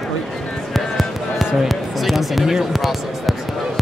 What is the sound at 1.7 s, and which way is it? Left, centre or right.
Speech, centre.